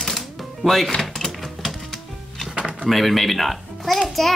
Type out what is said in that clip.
Like, maybe, maybe not. Put it down.